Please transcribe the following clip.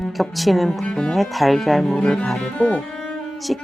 겹치는 부분에 달걀물을 바르고.